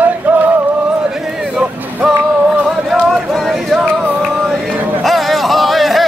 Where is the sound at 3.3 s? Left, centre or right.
Centre.